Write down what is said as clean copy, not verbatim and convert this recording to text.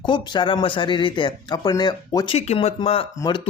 ખૂબ સારામાં સારી રીતે આપણને ઓછી કિંમતમાં મળતું.